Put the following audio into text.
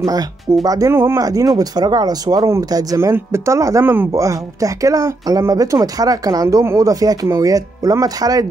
معاها. وبعدين وهم قاعدين وبيتفرجوا على صورهم بتاعت زمان بتطلع دم من بقها وبتحكي لها عن لما بيتهم اتحرق كان عندهم أوضة فيها كيماويات، ولما اتحرقت.